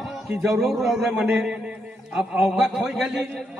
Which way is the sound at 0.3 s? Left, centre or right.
Centre.